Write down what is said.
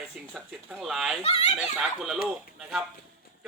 สิ่งศักดิ์สิทธิ์ทั้งหลายในสากลโลกนะครับ